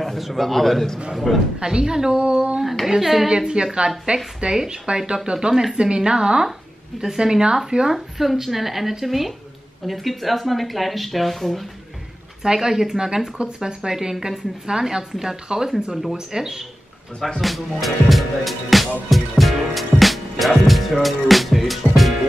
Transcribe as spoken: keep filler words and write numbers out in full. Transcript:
Das ist schon bearbeitet. Hallihallo! Wir sind jetzt hier gerade backstage bei Doktor Dommes Seminar. Das Seminar für Functional Anatomy. Und jetzt gibt es erstmal eine kleine Stärkung. Ich zeige euch jetzt mal ganz kurz, was bei den ganzen Zahnärzten da draußen so los ist. Was sagst du so? Ja, Internal Rotation.